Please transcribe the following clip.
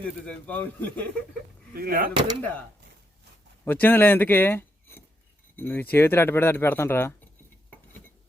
వచ్చిందిలే. ఎందుకే నువ్వు చేతులు అటు పెడితే అటు పెడతాను రా.